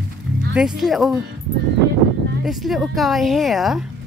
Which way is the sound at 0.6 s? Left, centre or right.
Centre.